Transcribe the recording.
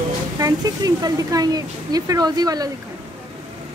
Fancy crinkle दिखाएंगे, ये फिरोजी वाला दिखाएं।